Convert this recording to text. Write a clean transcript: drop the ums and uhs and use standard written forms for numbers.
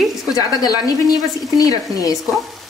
इसको ज़्यादा गलानी भी नहीं है, बस इतनी रखनी है इसको।